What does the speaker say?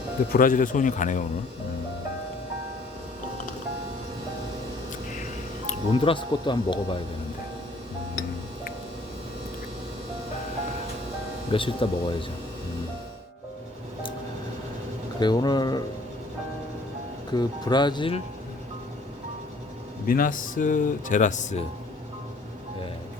근데 브라질에 손이 가네요 오늘. 온두라스 것도 한번 먹어봐야 되는데. 며칠 있다 먹어야죠. 그래, 오늘 그 브라질 미나스 제라스, 예.